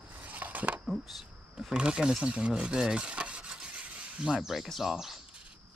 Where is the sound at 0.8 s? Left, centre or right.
Centre.